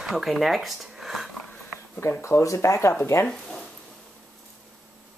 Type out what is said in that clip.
Okay, next, we're going to close it back up again.